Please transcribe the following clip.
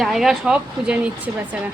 জায়গা সব খুঁজে নিচ্ছে বেচারা।